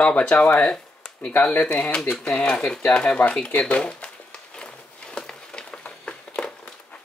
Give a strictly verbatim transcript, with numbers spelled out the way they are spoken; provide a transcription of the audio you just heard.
बचा हुआ है, निकाल लेते हैं, देखते हैं आखिर क्या है बाकी के दो।